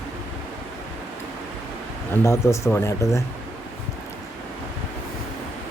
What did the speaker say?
രണ്ടാമത്തെ ദിവസത്തെ പണിയാട്ടത്.